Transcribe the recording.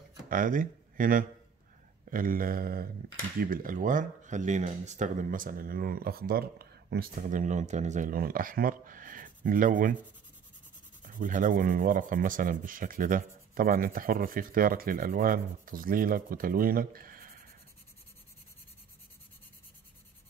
عادي. هنا نجيب الألوان، خلينا نستخدم مثلا اللون الأخضر ونستخدم لون تاني زي اللون الأحمر. نلون، أقول هلون الورقة مثلا بالشكل ده. طبعا أنت حر في اختيارك للألوان وتظليلك وتلوينك.